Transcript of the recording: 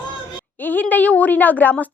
ಈ ಹಿಂದೆಯೂ ಊರಿನ ಗ್ರಾಮಸ್ಥರು.